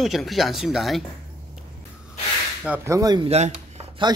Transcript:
처럼 크지 않습니다. 자, 병어입니다.